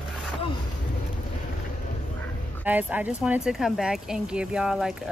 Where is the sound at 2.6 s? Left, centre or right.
Centre.